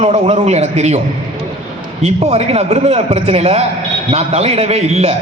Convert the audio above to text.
உணர்வுகள் எனக்கு தெரியும். இப்போ வரைக்கும் நான் விருதுநகர் பிரச்சனையில நான் தலையிடவே இல்லை.